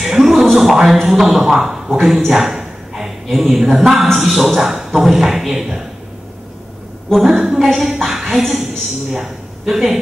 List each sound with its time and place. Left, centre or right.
0.0 s music: centre
1.0 s a man's voice: centre
2.0 s a sound: centre
3.3 s a man's voice: centre
7.2 s a man's voice: centre